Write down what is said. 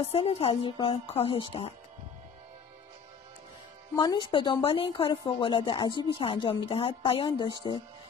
سن تزریق را کاهش دهد. مانوش به دنبال این کار فوق‌العاده عجیبی که انجام می‌دهد بیان داشته.